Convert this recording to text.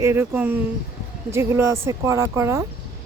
এরকম যেগুলো আছে কড়া কড়া।